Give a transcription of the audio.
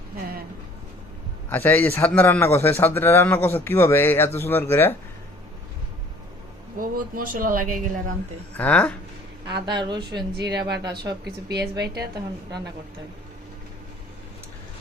হ্যাঁ। আচ্ছা, এই যে সাদনা রান্না করছো, এই সাদনাটা রান্না করছো কিভাবে এত সুন্দর করে? বহুত মশলা লাগে এগুলা রানতে। হ্যাঁ, আদা রসুন জিরা বাটা সবকিছু, পেঁয়াজ বাইটা তখন রান্না করতে হয়।